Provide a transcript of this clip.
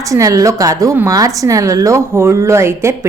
మార్చి నెలలో కాదు, మార్చి నెలలో హోల్డ్లో అయితే.